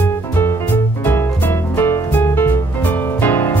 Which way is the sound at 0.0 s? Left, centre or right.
Left.